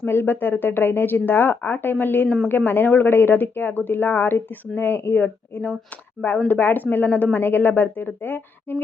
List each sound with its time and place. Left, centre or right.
0.0 s speech: left
6.5 s speech: left